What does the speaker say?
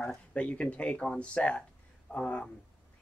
That you can take on set.